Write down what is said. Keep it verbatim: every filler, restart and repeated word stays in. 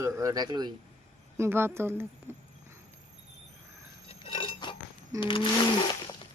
రెక్కలు. మీ బాతోళ్ళు.